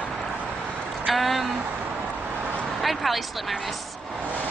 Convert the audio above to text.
I'd probably slit my wrists.